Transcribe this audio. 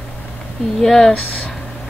Yes.